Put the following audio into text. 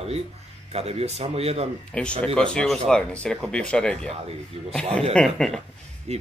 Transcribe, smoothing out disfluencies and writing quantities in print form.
Kada je bio samo jedan Viš, rekao si Jugoslavija, nisi rekao bivša regija. Ali Jugoslavija je bila. I